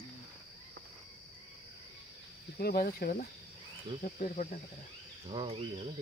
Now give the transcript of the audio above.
इसको बाहर छेड़ा ना तो पेड़ फटने का खतरा है। हाँ वही है ना।